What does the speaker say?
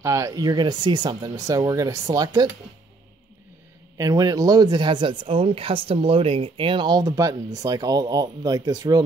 you're going to see something. So we're going to select it. And when it loads, it has its own custom loading and all the buttons, like all like this real